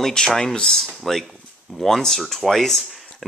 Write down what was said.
Only chimes like once or twice.